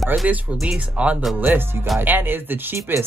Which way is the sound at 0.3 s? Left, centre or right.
Right.